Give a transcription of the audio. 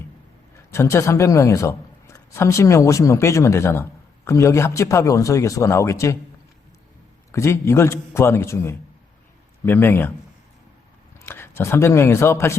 전체 300명에서 30명, 50명 빼주면 되잖아. 그럼 여기 합집합의 원소의 개수가 나오겠지? 그지? 이걸 구하는 게 중요해. 몇 명이야? 자, 300명에서